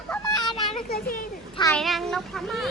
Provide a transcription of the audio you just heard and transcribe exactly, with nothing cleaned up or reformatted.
พม่านั่นคือที่ถ่ายนางนพมาศ.